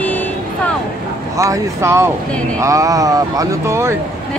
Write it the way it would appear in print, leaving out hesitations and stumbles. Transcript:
Sao. Hai sao. 네. À, bao nhiêu tuổi?